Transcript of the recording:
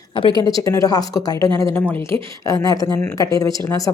അപ്പോഴേക്കും എന്റെ ചിക്കൻ ഒരു ഹാഫ് കുക്കായിട്ട് ഞാൻ ഇതിന്റെ മുകളിലേക്ക് നേരത്തെ ഞാൻ കട്ട് ചെയ്ത് വെച്ചിരുന്ന.